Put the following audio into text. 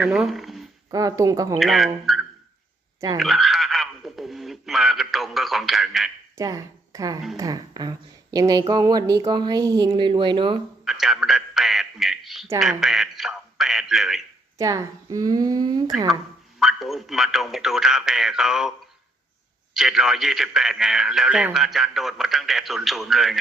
เนาะก็ตรงกับของเราจ้ะ 55มันก็ตรงมาก็ตรงก็ของฉันไง จ้ะค่ะค่ะเอายังไงก็งวดนี้ก็ให้เฮงรวยๆเนาะ อาจารย์มันได้8ไง จ้ะ ได้828เลย จ้ะอืมค่ะ มาตรงประตูท่าแพเขา728ไง แล้วเลขพระอาจารย์โดดมาตั้งแต่00เลยไง